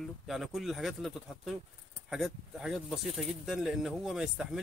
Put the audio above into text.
يعني كل الحاجات اللي بتتحط له حاجات بسيطة جدا، لأن هو ما يستحملش.